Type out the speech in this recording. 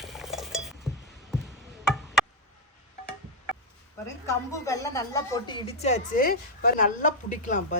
பாருங்க, கம்பு வெல்லம் நல்லா போட்டு இடிச்சாச்சு. பாரு, நல்லா பிடிக்கலாம்.